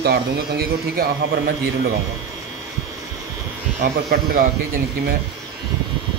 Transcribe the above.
उतार दूंगा कंघी को, ठीक है। यहाँ पर मैं जीरो लगाऊंगा, यहाँ पर कट लगा के यानी कि मैं।